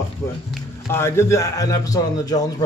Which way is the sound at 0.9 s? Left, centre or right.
Centre.